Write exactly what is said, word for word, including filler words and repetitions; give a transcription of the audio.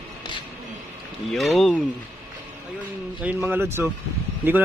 Yun. Ayun, ayun mga lods, oh. Hindi ko na